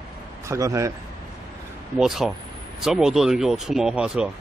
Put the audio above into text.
他刚才，我操，这么多人给我出谋划策。